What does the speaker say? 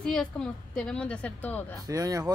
Sí, es como debemos de hacer todo, ¿verdad? Sí, doña J.